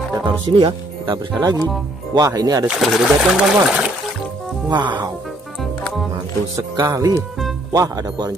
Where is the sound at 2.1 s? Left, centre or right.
Right.